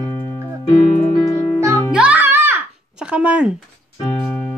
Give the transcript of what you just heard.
야! 잠깐만.